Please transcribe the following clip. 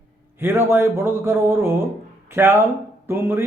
ಹೀರಾಬಾಯಿ ಬಡೋದ್ಕರ್ ಅವರು ಖ್ಯಾಲ್, ಟುಮ್ರಿ.